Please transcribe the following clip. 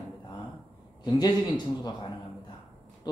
경제적인 청소가 가능합니다.